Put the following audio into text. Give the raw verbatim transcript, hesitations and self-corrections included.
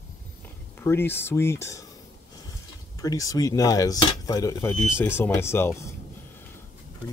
Pretty sweet, pretty sweet knives, if I do, if I do say so myself.